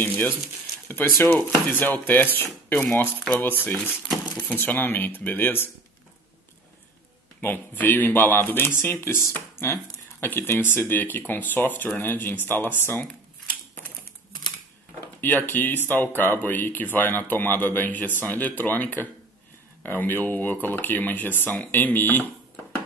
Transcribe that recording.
Mesmo. Depois, se eu fizer o teste, eu mostro para vocês o funcionamento, beleza? Bom, veio embalado bem simples, né? Aqui tem o CD aqui com software, né, de instalação. E aqui está o cabo aí que vai na tomada da injeção eletrônica. O meu, eu coloquei uma injeção MI.